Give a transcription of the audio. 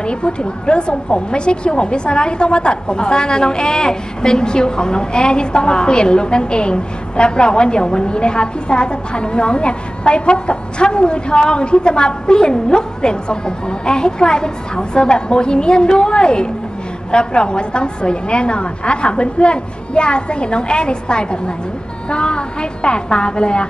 นี้พูดถึงเรื่องทรงผมไม่ใช่คิวของพี่ซาร่าที่ต้องมาตัดผมสั้นนะน้องแอเป็นคิวของน้องแอที่จะต้องมาเปลี่ยนลุคนั่นเอง รับรองว่าเดี๋ยววันนี้นะคะพี่ซาร่าจะพาน้องๆเนี่ยไปพบกับช่างมือทองที่จะมาเปลี่ยนลุคเปลี่ยนทรงผมของน้องแอให้กลายเป็นสาวเซอร์แบบโบฮีเมียนด้วย รับรองว่าจะต้องสวยอย่างแน่นอนอ่ะถามเพื่อนๆอยากจะเห็นน้องแอในสไตล์แบบไหน ก็ให้แปลกตาไปเลยอะ